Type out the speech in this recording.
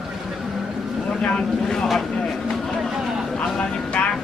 মোরজাহান পূর্ণ হয়েছে। আল্লাহ।